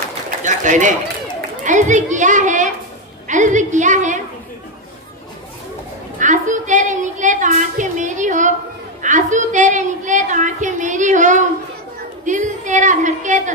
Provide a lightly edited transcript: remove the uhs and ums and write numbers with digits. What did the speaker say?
क्या कहने? अर्ज किया है, अर्ज किया है। आंसू तेरे निकले तो आंखें मेरी हो, आंसू तेरे निकले तो आंखें मेरी हो, दिल तेरा धड़के तो।